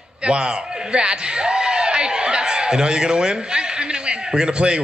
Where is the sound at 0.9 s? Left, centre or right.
Right.